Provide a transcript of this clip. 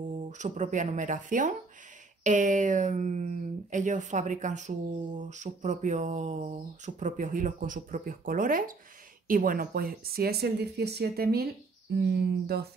Su propia numeración. Ellos fabrican sus propios hilos con sus propios colores. Y bueno, pues si es el 17.200.